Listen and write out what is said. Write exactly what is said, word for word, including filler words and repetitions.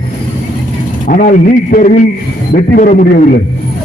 ஆனால் நீட் தேர்வில் வெற்றி பெற முடியவில்லை.